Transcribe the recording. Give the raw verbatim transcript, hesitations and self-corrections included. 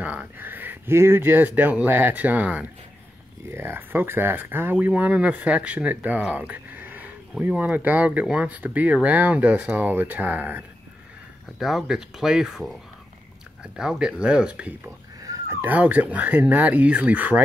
On. You just don't latch on. Yeah, folks ask, ah, we want an affectionate dog. We want a dog that wants to be around us all the time. A dog that's playful. A dog that loves people. A dog that not easily frightened.